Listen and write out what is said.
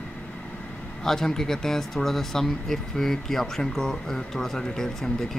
आज हम क्या कहते हैं, थोड़ा सा सम इफ़ की ऑप्शन को थोड़ा सा डिटेल से हम देखें।